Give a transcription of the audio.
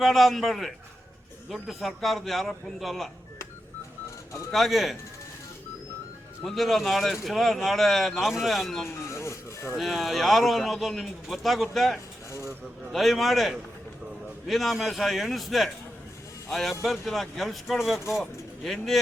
ಬೇಡ ಅನ್ಬೇಡ್ರಿ, ದುಡ್ಡು ಸರ್ಕಾರದ ಯಾರಪ್ಪಂದು ಅಲ್ಲ. ಅದಕ್ಕಾಗಿ ಮುಂದಿನ ನಾಳೆ ನಾಮಿನೇ ಯಾರು ಅನ್ನೋದು ನಿಮ್ಗೆ ಗೊತ್ತಾಗುತ್ತೆ. ದಯಮಾಡಿ ಮೀನಾಮೇಷ ಎಣಿಸದೆ ಆ ಅಭ್ಯರ್ಥಿನ ಗೆಲ್ಸ್ಕೊಡ್ಬೇಕು. NDA.